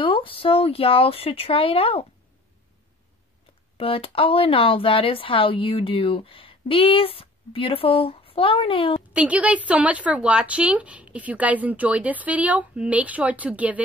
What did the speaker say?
So y'all should try it out. But all in all, that is how you do these beautiful flower nails. Thank you guys so much for watching. If you guys enjoyed this video, make sure to give it